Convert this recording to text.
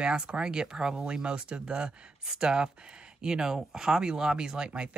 Ask where I get probably most of the stuff. You know, Hobby Lobby's like my